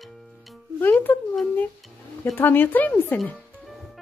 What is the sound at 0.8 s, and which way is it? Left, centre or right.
Speech, left.